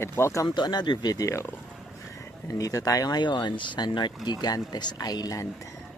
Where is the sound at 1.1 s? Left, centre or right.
Left.